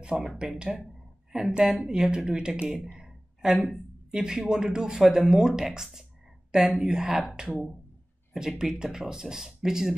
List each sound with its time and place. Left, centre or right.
0.1 s speech: centre